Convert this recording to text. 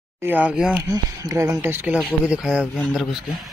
ये आ गया हूँ ड्राइविंग टेस्ट के लिए, आपको भी दिखाया अभी अंदर घुस के।